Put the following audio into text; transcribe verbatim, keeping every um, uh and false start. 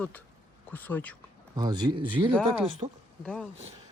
Тут кусочок. А, з'ї- з'їли Да. так листок? Да.